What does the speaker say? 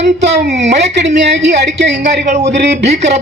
ಅಂತ ಮಳೆ ಕಡಿಮೆಯಾಗಿ ಅಡಿಕೆ ಹಿಂಗಾರಿಗಳು ಉದುರಿ ಭೀಕರ.